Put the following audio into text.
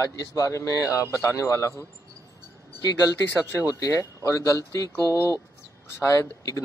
आज इस बारे में बताने वाला हूँ कि गलती सबसे होती है और गलती को शायद।